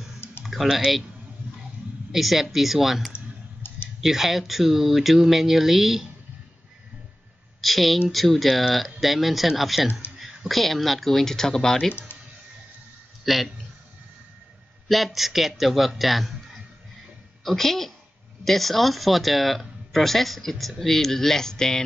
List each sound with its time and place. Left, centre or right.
0.2 s typing: left
0.7 s speech: centre
2.1 s speech: centre
3.6 s a sound: left
4.0 s speech: centre
7.6 s speech: centre
12.1 s a sound: left
13.2 s a man's voice: centre
14.9 s speech: centre
16.0 s music: centre
17.4 s a woman's voice: centre